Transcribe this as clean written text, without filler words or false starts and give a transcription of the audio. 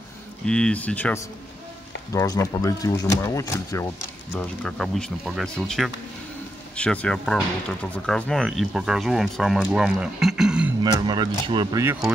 И сейчас должна подойти уже моя очередь. Я вот даже, как обычно, погасил чек. Сейчас я отправлю вот это заказное и покажу вам самое главное, наверное, ради чего я приехал.